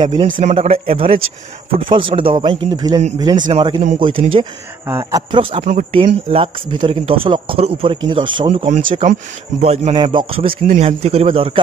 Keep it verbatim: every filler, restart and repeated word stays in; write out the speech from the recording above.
Villain ସିନେମାଟା ଗୋଟେ average ଫୁଟଫଲ୍ସ ଗୋଟେ ଦେବା ପାଇଁ। କିନ୍ତୁ ଭିଲେନ୍ ଭିଲେନ୍ ସିନେମାର କିନ୍ତୁ ମୁଁ କହିଥିଲି ଯେ ଆପ୍ରୋକ୍ସ ଆପଣଙ୍କୁ ଟେନ୍ ଲାକ୍ସ ଭିତରେ, କିନ୍ତୁ ଦଶ ଲକ୍ଷର ଉପରେ କିନ୍ତୁ ଦର୍ଶକଙ୍କୁ କମ୍ ସେ କମ୍ ମାନେ ବକ୍ସ ଅଫିସ୍ କିନ୍ତୁ ନିହାତି କରିବା ଦରକାର।